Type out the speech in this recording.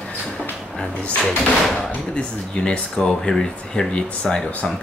And this is I think this is UNESCO heritage site or something.